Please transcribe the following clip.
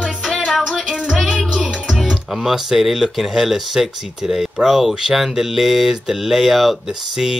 I must say they looking hella sexy today. Bro, chandeliers, the layout, the sea.